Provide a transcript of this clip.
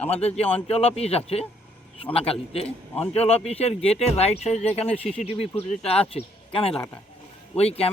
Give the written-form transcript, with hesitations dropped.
আমাদের যে অঞ্চল অফিস আছে সোনাখালীতে, অঞ্চল অফিসের গেটের রাইট সাইড যেখানে সিসিটিভি ফুটেজটা আছে, ক্যামেরাটা, ওই।